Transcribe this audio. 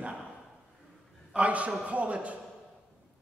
Now. I shall call it.